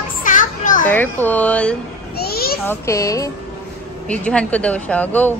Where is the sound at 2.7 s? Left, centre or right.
Centre.